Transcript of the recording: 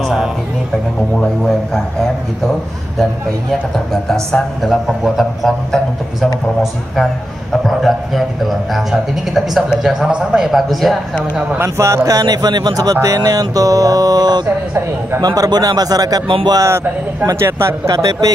Saat ini pengen memulai UMKM gitu, dan kayaknya keterbatasan dalam pembuatan konten untuk bisa mempromosikan produknya gitu loh. Nah, saat ini kita bisa belajar sama-sama ya Pak Agus ya. Sama-sama. Manfaatkan event-event seperti ini untuk mempermudah masyarakat membuat mencetak KTP.